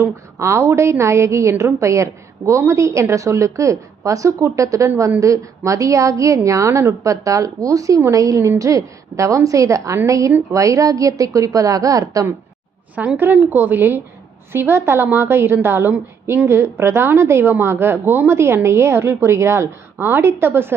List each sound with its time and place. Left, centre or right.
0.0 s a woman's voice: right
13.0 s a woman's voice: right